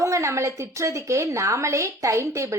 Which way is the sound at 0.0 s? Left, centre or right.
Right.